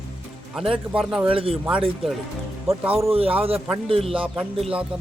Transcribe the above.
ಅನೇಕ ಬಾರಿ ನಾವು ಹೇಳಿದೀವಿ ಮಾಡಿ ಅಂತೇಳಿ. ಬಟ್ ಅವರು ಯಾವುದೇ ಫಂಡ್ ಇಲ್ಲ, ಫಂಡ್ ಇಲ್ಲ ಅಂತ.